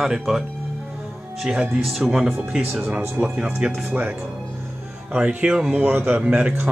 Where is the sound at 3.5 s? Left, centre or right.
Centre.